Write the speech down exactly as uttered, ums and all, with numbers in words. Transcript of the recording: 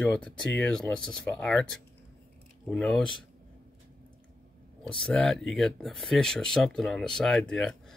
Sure what the T is, unless it's for art. Who knows? What's that? You get a fish or something on the side there.